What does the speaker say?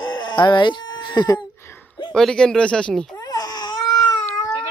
High भाइ, अहिले किन रोछस् नि?